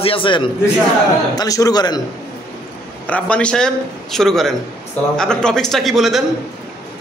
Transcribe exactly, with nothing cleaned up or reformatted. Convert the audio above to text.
রাজি আছেন? তাহলে শুরু করেন। রাব্বানী সাহেব শুরু করেন। আপনার টপিকসটা কি বলে দেন।